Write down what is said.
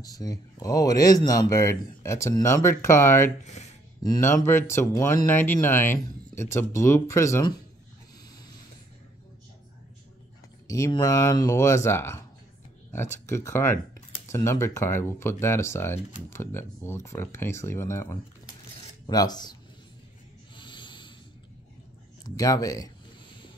Let's see. Oh, it is numbered. That's a numbered card. Numbered to 199. It's a blue prism. Imran Loza. That's a good card. It's a numbered card. We'll put that aside. We'll look for a penny sleeve on that one. What else? Gave.